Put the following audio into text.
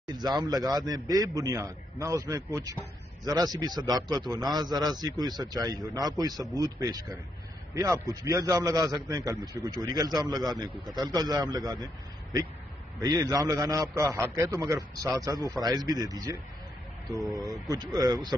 इल्ज़ाम लगा दें बेबुनियाद, ना उसमें कुछ ज़रा सी भी सदाकत हो, ना ज़रा सी कोई सच्चाई हो, ना कोई सबूत पेश करें। भैया आप कुछ भी इल्ज़ाम लगा सकते हैं, कल मुझ पर कोई चोरी का इल्ज़ाम लगा दें, कोई कत्ल का इल्ज़ाम लगा दें। भाई इल्ज़ाम लगाना आपका हक है, तो मगर साथ साथ वो फ़राइज़ भी दे दीजिए। तो कुछ।